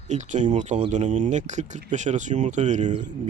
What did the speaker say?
İlk yumurtlama döneminde 40-45 arası yumurta veriyor.